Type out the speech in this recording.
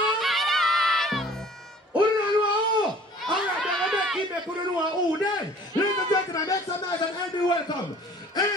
Who don't know who? All right, then I make him make you know who then. Ladies and gentlemen, make some noise and help me welcome.